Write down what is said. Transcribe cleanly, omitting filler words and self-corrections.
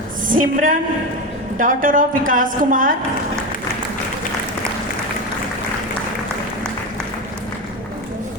Simran, daughter of Vikas Kumar.